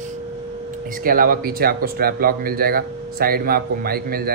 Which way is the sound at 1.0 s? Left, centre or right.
Right.